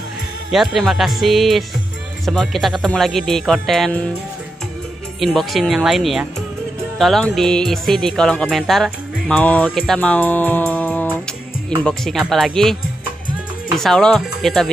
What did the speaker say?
Ya, terima kasih. Semoga kita ketemu lagi di konten unboxing yang lain ya. Tolong diisi di kolom komentar kita mau unboxing apa lagi. Insya Allah kita.